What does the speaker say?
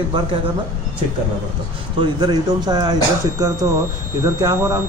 एक बार क्या करना, चेक करना पड़ता। तो इधर 8 ohms आया, इधर चेक कर तो इधर क्या हो रहा।